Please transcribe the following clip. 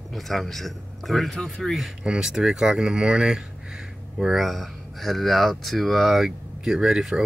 What time is it? 2:45. Almost 3 o'clock in the morning. We're headed out to get ready for